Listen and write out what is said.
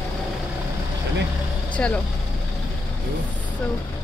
चले? चलो। So.